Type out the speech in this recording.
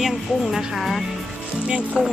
มี่ยงกุ้งนะคะ เมี่ยงกุ้ง